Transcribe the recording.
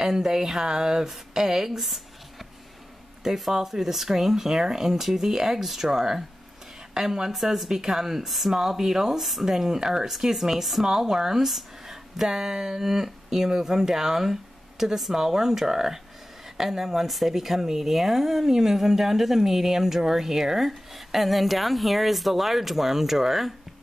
And they have eggs, they fall through the screen here into the eggs drawer. And once those become small beetles, then, or excuse me, small worms, then you move them down to the small worm drawer. And then once they become medium, you move them down to the medium drawer here. And then down here is the large worm drawer.